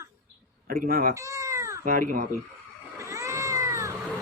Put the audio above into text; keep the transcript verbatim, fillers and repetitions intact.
அடிக்குமா? வா வா, அடிக்கும், வா போய்.